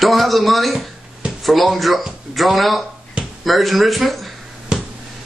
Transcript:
Don't have the money for long drawn out marriage enrichment?